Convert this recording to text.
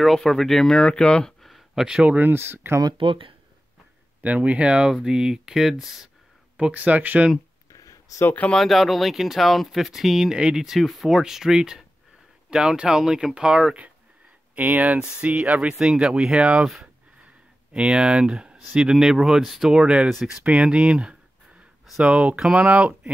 Hero for Everyday America, a children's comic book. Then we have the kids book section. So come on down to Lincolntown, 1582 Fort Street, downtown Lincoln Park, and see everything that we have and see the neighborhood store that is expanding. So come on out.